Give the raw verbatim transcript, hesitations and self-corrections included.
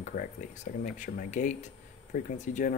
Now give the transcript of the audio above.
Correctly. So I can make sure my gate frequency generator.